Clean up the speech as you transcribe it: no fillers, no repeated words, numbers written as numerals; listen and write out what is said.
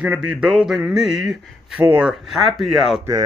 Going to be building me for Happy Out There.